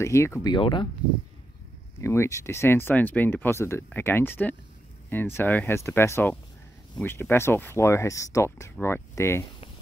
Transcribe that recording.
Here could be older, in which the sandstone's been deposited against it, and so has the basalt, in which the basalt flow has stopped right there.